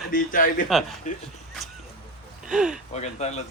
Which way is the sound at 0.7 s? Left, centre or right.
Centre.